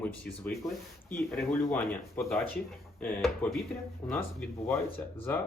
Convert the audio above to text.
Ми всі звикли. І регулювання подачі повітря у нас відбувається за